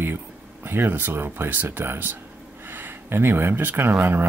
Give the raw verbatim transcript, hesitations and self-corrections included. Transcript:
Here there's a little place that does. Anyway, I'm just gonna run around.